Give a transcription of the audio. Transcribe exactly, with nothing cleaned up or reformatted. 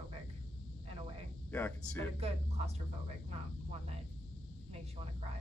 In a way. Yeah, I can see it. But a good claustrophobic, not one that makes you want to cry.